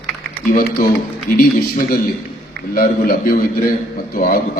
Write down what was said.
ಇವತ್ತು ಇಡೀ ವಿಶ್ವದಲ್ಲಿ ಎಲ್ಲರಿಗೂ ಲಭ್ಯವಿದ್ರೆ ಮತ್ತು.